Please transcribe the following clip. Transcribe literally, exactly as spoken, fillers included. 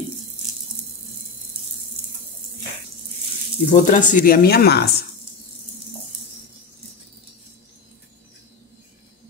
E vou transferir a minha massa.